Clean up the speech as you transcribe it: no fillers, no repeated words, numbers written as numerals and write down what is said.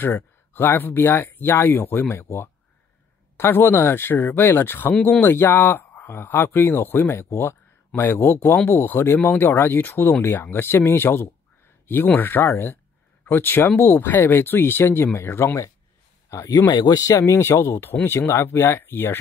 是和 FBI 押运回美国。他说呢，是为了成功的押阿奎诺回美国，美国国防部和联邦调查局出动两个宪兵小组，一共是12人，说全部配备最先进美式装备，与美国宪兵小组同行的 FBI 也是。